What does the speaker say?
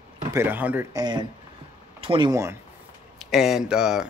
We paid 121. And